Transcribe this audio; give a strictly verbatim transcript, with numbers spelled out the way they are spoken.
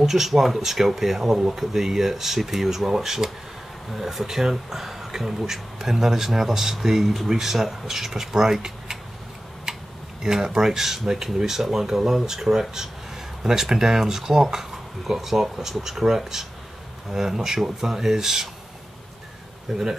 Well, just while I've got the scope here, I'll have a look at the uh, C P U as well, actually, uh, if I can. I can't remember which pin that is now. That's the reset. Let's just press break. Yeah, break's making the reset line go low, that's correct. The next pin down is a clock. We've got a clock, that looks correct. Uh, I'm not sure what that is. I think the next